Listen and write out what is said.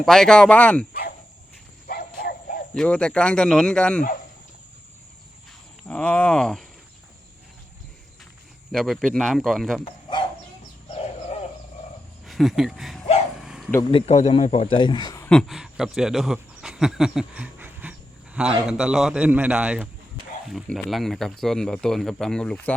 ไปเข้าบ้าน อยู่แต่กลางถนนกัน อ๋อ เดี๋ยวไปปิดน้ำก่อนครับ ดุกดิกก็จะไม่พอใจ กับเสียโด หายกันตลอดเล่นไม่ได้ครับ ด้านล่างนะครับส้นบ่อต้นกับปั๊มกับลูกสาว